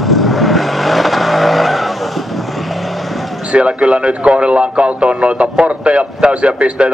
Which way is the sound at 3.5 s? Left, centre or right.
Right.